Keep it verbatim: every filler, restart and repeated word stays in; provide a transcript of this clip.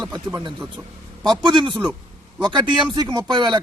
పత్తి పండించవచ్చు. పప్పు దినుసులు ఒక టీఎంసీకి ముప్పై వేల.